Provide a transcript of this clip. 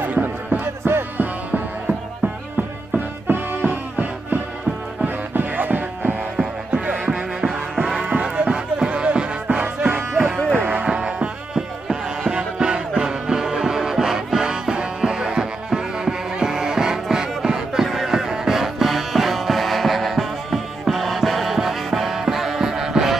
Filmando.